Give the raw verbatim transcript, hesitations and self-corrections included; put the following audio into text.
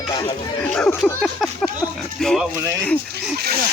Gawa mo na yun.